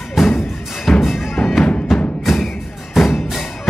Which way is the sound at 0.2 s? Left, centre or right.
Centre.